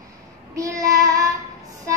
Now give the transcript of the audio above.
Bila.